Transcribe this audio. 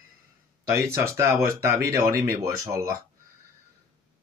Tai itse asiassa tämä videon nimi voisi olla.